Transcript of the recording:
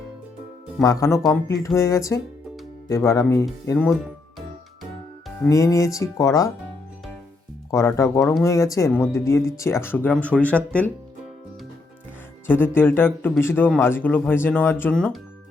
মাখানো কমপ্লিট হয়ে গেছে। এবার আমি এর মধ্যে নিয়ে নিয়েছি কড়া। কড়াটা গরম হয়ে গেছে। এর মধ্যে দিয়ে দিচ্ছি 100 গ্রাম সরিষার তেল। যেহেতু তেলটা একটু বেশি দেবো মাছগুলো ভেজে নেওয়ার জন্য।